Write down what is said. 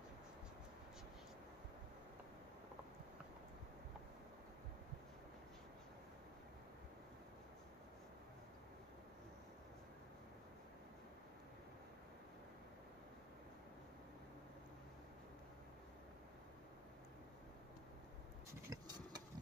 (no speech)